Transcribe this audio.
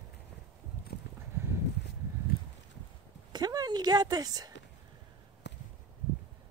Come on, you got this.